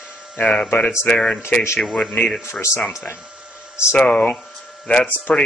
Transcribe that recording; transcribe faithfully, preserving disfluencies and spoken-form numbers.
Uh, but it's there in case you would need it for something. So that's pretty.